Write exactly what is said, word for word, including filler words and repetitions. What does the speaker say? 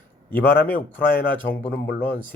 이 바람에 우크라이나 정부는 물론